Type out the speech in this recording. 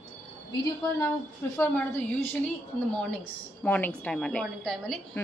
Video call ನಾವು prefer ಮಾಡೋದು usually in the mornings. Mornings ಟೈಮಲ್ಲಿ. ಮಾರ್ನಿಂಗ್ ಟೈಮಲ್ಲಿ.